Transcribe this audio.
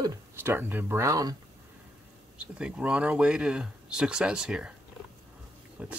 Starting to brown. So I think we're on our way to success here. Let's